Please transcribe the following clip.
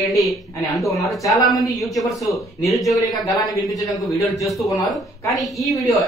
అని అంటూ ఉన్నారు. చాలా మంది యూట్యూబర్స్ నిరుద్యోగుల యొక్క గళాన్ని వినిపించడానికి వీడియోలు చేస్తూ ఉన్నారు. కానీ ఈ వీడియో